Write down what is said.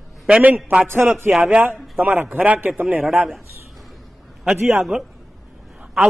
Payment પાછા નથી આવ્યા, તમારા ઘરાકે તમને રડાવ્યા છે. હજી આગળ.